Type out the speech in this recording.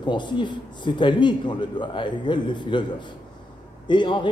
Poncif, c'est à lui qu'on le doit, à Hegel le philosophe. Et en